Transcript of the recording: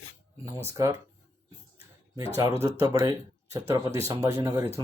नमस्कार, मी चारुदत्त बडे, छत्रपती संभाजीनगर इथून.